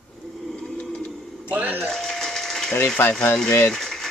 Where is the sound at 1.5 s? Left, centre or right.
Right.